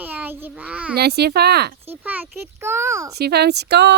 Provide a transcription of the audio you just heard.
สีฟ้า ไหนสีฟ้า สีฟ้าคือโก้ สีฟ้ามิชิโก้